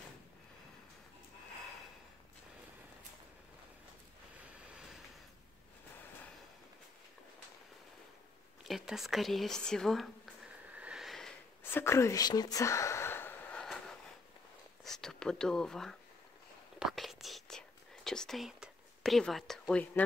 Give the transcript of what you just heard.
Это, скорее всего, сокровищница. Стопудово. Поглядите, что стоит. Приват. Ой, нам.